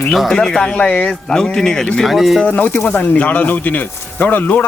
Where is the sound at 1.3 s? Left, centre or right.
Centre.